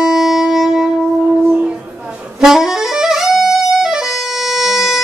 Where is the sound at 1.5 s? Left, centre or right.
Right.